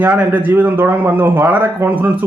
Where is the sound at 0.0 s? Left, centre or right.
Right.